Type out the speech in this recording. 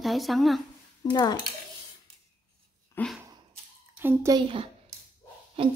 Thấy sắn không? Rồi. Henchi hả?